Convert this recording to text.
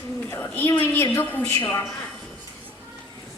Імені Докучева.